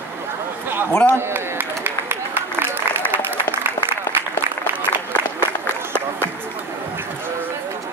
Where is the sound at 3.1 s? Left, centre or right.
Right.